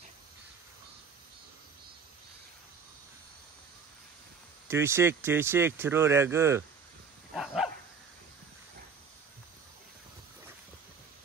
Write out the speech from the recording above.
드식 드식 들어오라고.